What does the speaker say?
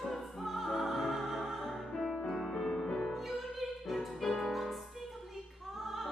To find. Unique yet meek, unspeakably kind.